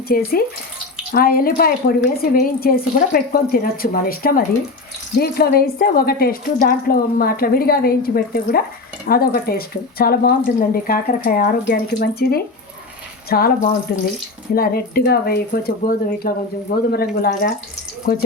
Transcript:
చేసి ఆ ఎల్లిపాయ పొడి వేసి వేయించేసి కూడా పెట్టుకొని తినొచ్చు, మన ఇష్టం అది. దీంట్లో వేయిస్తే ఒక టేస్టు, దాంట్లో అట్లా విడిగా వేయించి పెడితే కూడా అదొక టేస్ట్. చాలా బాగుంటుందండి. కాకరకాయ ఆరోగ్యానికి మంచిది, చాలా బాగుంటుంది. ఇలా రెడ్గా వేయి కొంచెం గోధుమ ఇట్లా కొంచెం గోధుమ రంగులాగా కొంచెం.